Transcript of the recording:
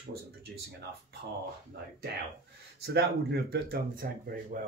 Wasn't producing enough parr, no doubt. So that wouldn't have done the tank very well.